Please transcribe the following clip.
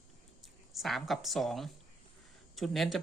3 กับ 2 ชุดเน้นจะ